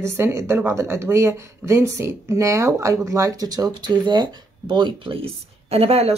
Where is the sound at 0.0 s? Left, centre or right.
Right.